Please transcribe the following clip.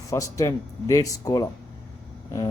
First time dates Cola.